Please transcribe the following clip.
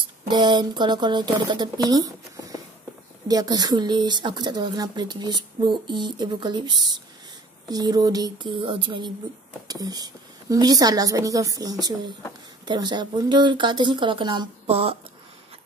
Dan kalau tu ada kat tepi ni, dia akan tulis, aku tak tahu kenapa dia tulis Pro E Apocalypse Zero Digger Ultimate Reboot. Maybe dia salah sebab ni kan fan, so tak ada masalah pun. Dia dekat atas ni kalau akan nampak.